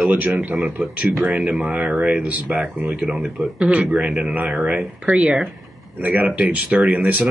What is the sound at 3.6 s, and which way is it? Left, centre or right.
Speech, centre.